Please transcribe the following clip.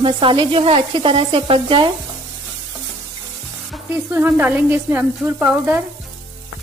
मसाले जो है अच्छी तरह से पक जाए। हाफ टी स्पून हम डालेंगे इसमें अमचूर पाउडर।